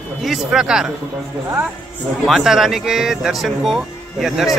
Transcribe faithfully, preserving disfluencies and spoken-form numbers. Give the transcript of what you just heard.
इस प्रकार माता रानी के दर्शन को या दर्शन।